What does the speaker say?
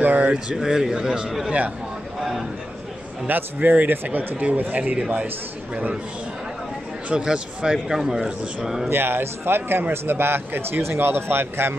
Area there. Yeah. And that's very difficult to do with any device, really. So it has 5 cameras, this one. Yeah, it's 5 cameras in the back. It's using all the 5 cameras.